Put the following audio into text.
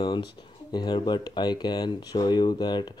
In here, but I can show you that.